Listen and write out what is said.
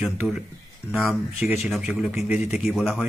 জন্তুর নাম শিখেছিলাম, সেগুলোকে ইংরেজিতে কি বলা হয়?